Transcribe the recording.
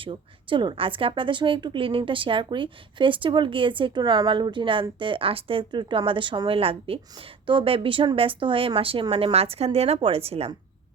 চলুন আজকে আপনাদের সঙ্গে একটু ক্লিনিংটা শেয়ার করি। ফেস্টিভ্যাল গিয়েছে, একটু নর্মাল রুটিন আনতে আসতে একটু একটু আমাদের সময় লাগবে। তো ভীষণ ব্যস্ত হয়ে মাসে মানে মাঝখান দিয়ে না পড়েছিলাম।